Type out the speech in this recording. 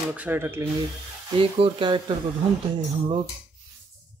लोग साइड रख लेंगे। एक और कैरेक्टर को ढूंढते हैं हम लोग।